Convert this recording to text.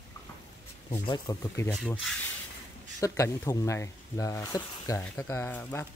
Thùng vách còn cực kỳ đẹp luôn. Tất cả những thùng này là tất cả các bác.